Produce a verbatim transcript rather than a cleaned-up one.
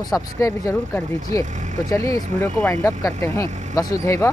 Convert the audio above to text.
Subscribe जरूर कर दीजिए। तो चलिए इस वीडियो को वाइंड अप करते हैं। वसुधैव।